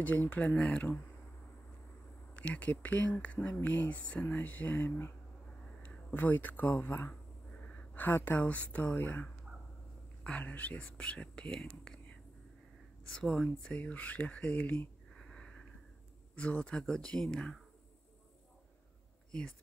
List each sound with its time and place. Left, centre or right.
0.0 s speech: left
2.3 s speech: left
6.1 s speech: left
13.1 s speech: centre
15.2 s sniff: centre
16.3 s speech: centre